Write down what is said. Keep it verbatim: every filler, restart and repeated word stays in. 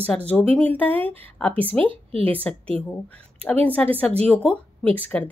जो भी मिलता है आप इसमें ले सकते हो। अब इन सारे सब्जियों को मिक्स कर दें।